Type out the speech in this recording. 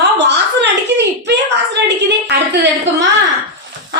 வாசனை அடிக்குது, இப்பயே வாசனை அடிக்குது. அடுத்தது எடுப்போமா?